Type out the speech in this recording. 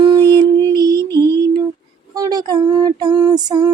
ಎಲ್ಲಿ ನೀನು ಹುಡುಗಾಟ.